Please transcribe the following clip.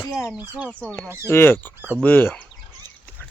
એક, બે.